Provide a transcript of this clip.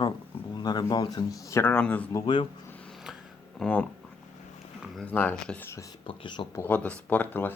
Був на рибалці, ніхера не зловив. О, не знаю, щось поки що погода спортилась.